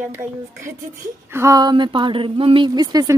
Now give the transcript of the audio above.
का यूज करती थी। हाँ मैं powder mummy special.